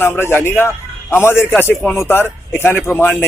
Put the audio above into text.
আমরা জানি না, আমাদের কাছে কোনো তার এখানে প্রমাণ নেই।